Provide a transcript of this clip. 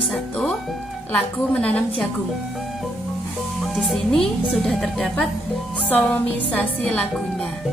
1, lagu menanam jagung. Di sini sudah terdapat solmisasi lagunya.